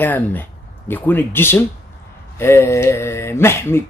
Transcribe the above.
تامة، يكون الجسم محمي.